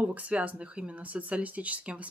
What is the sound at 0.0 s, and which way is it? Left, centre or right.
Speech, right.